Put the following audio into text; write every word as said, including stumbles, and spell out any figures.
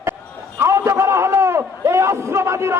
আহত করা হলো। এই অস্ত্রবাদী।